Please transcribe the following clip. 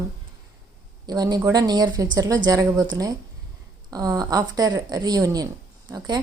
ఇవన్నీ కూడా నియర్ ఫ్యూచర్లో జరగబోతున్నాయి after reunion. Okay.